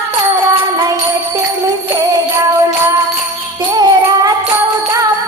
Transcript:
करा न येते मी शेगावला. 13, 14.